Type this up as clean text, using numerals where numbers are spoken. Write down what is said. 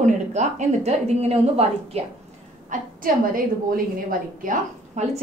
തുണി എടുക്കുക, എന്നിട്ട് ഇതിങ്ങനെ ഒന്ന് വലിക്കുക, അറ്റം വരെ ഇതുപോലെ ഇങ്ങനെ വലിക്കുക. വലിച്ച.